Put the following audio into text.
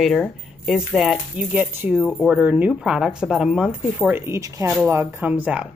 Is that you get to order new products about a month before each catalog comes out.